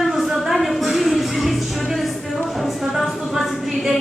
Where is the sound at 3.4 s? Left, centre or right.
Centre.